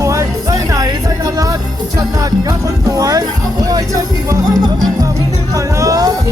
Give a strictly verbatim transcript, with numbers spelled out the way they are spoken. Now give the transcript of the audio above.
วยไปไหนได้กันลัดฉันนัดครับคนสวยโอ้ยเจ้าที่ว่าไม่ได้ไปเออ